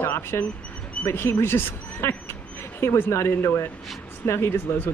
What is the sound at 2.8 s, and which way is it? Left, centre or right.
Speech, left.